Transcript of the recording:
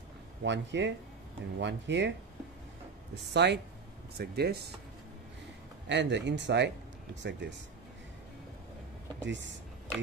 One here and one here. The side looks like this, and the inside looks like this. This